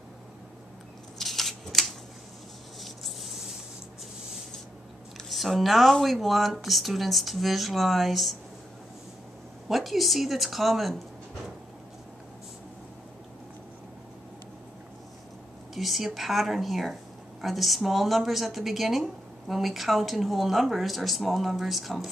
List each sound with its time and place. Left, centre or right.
1.1 s a sound: centre
5.1 s a woman's voice: centre
9.7 s a woman's voice: centre
15.7 s a woman's voice: centre